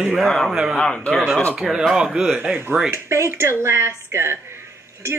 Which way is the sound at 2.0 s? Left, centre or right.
Centre.